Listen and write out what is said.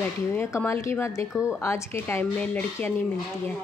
बैठी हुई हैं। कमाल की बात देखो, आज के टाइम में लड़कियां नहीं मिलती हैं।